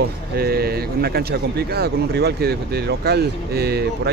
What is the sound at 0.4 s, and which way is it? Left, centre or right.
Speech, right.